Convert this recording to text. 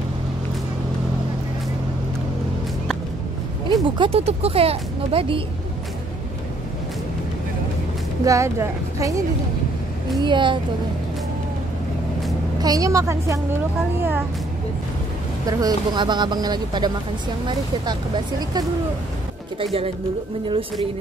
Ini buka tutup kok kayak nobody. Nggak ada. Kayaknya di iya tuh. Kayaknya makan siang dulu kali ya. Berhubung abang-abangnya lagi pada makan siang, mari kita ke Basilika dulu. Kita jalan dulu menyelusuri ini.